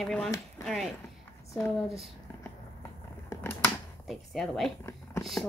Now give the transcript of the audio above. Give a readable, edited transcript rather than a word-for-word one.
Everyone. Alright, so I'll just take this the other way.